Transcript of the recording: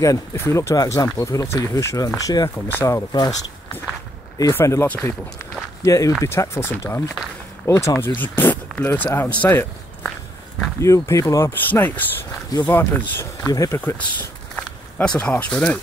Again, if we look to our example, if we look to Yahushua and Mashiach or Messiah or the Christ, he offended lots of people. Yeah, he would be tactful sometimes. Other times he would just blurt it out and say it. You people are snakes, you're vipers, you're hypocrites. That's a harsh word, isn't it?